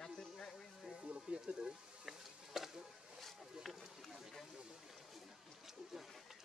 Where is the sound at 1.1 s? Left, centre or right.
Right.